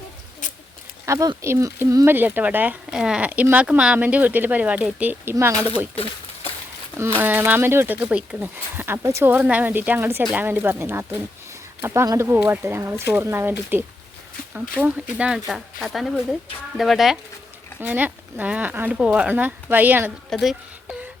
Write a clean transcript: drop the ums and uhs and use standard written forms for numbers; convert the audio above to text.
അപ്പം ഇമ്മല്ല കേട്ടോ ഇവിടെ. ഇമ്മാക്ക് മാമന്റെ വീട്ടിൽ പരിപാടിയായിട്ട് ഇമ്മ അങ്ങോട്ട് പോയിക്കണ്, മാമന്റെ വീട്ടിലേക്ക് പോയിക്കണ്. അപ്പോൾ ചോറുണ്ണാൻ വേണ്ടിയിട്ട് അങ്ങോട്ട് ചെല്ലാൻ വേണ്ടി പറഞ്ഞു നാത്തൂന്. അപ്പോൾ അങ്ങോട്ട് പോവാട്ടോ ഞങ്ങൾ ചോറുണ്ണാൻ വേണ്ടിയിട്ട്. അപ്പോൾ ഇതാണ് കേട്ടോ താത്താന്റെ വീട്. ഇതവിടെ അങ്ങനെ അങ്ങോട്ട് പോവണ വഴിയാണ് അത്.